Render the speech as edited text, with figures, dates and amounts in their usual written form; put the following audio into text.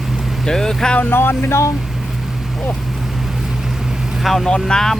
เจอข้าวนอนพี่น้อง โอ้ ข้าวนอนน้ำ